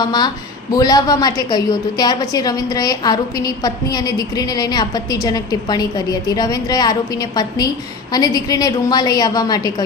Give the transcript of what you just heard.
બોલાવવા માટે કહ્યું હતું. ત્યાર પછી રવિન્દ્રએ આરોપીની પત્ની અને દીકરીને લઈને આપત્તિજનક ટિપ્પણી કરી હતી. રવિન્દ્રએ આરોપીને પત્ની અને દીકરીને રૂમમાં લઈ આવવા માટે કહ્યું.